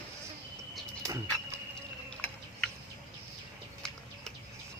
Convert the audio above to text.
(no speech)